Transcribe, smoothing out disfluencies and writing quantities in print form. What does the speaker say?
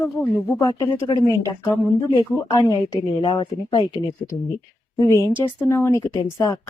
నువ్వు బట్టలు ఉతకడం ఏంటక్క, ముందు లేకు అని అయితే లీలావతిని పైకి లేపుతుంది. నువ్వేం చేస్తున్నావో నీకు తెలుసా అక్క?